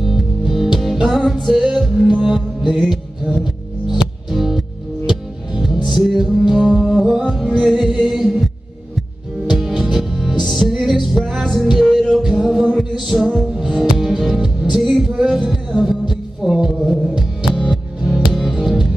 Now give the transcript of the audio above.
Until the morning comes. Until the morning. The sun is rising, it'll cover me strong, deeper than ever before.